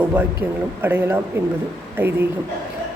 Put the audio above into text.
சௌபாக்கியங்களும் அடையலாம் என்பது ஐதீகம்.